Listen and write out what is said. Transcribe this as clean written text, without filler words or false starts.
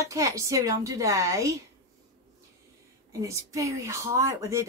A cat suit on today, and it's very hot with it.